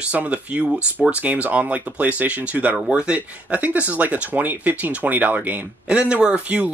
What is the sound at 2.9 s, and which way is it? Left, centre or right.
Speech, right.